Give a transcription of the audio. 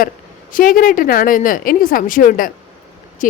ശേഖരേട്ടനാണോ എന്ന് എനിക്ക് സംശയമുണ്ട്.